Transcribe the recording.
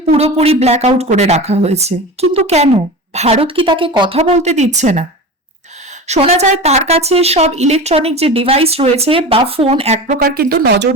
পুরোপুরি black out করে রাখা হয়েছে। কিন্তু কেন? ভারত কি তাকে কথা বলতে দিচ্ছে না? শোনা যায় তার কাছে সব ইলেকট্রনিক যে ডিভাইস রয়েছে বা ফোন এক প্রকার কিন্তু নজর।